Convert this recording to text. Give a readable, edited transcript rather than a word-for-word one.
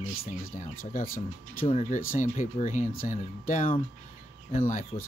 These things down. So I got some 200 grit sandpaper, hand sanded them down, and life was